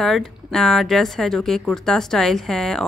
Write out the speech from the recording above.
Third dress है जो कि कुर्ता स्टाइल है।